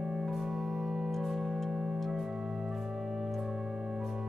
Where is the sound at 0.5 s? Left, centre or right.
Centre.